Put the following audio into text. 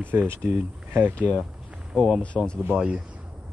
Fish, dude. Heck yeah. Oh, I almost fell into the bayou.